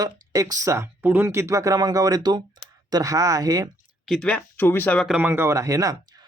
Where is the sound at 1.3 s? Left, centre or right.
Right.